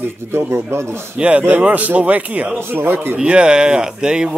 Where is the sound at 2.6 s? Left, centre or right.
Right.